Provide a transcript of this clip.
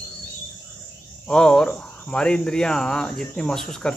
और हमारी इंद्रियां जितनी महसूस करती।